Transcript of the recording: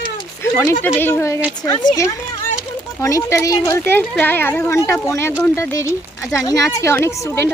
অনেকটা দেরি হয়ে গেছে আজকে, অনেকটা দেরি বলতে প্রায় আধা ঘন্টা 0.75 ঘন্টা দেরি। আর জানি না আজকে অনেক স্টুডেন্ট।